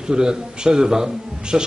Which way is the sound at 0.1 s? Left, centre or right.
Right.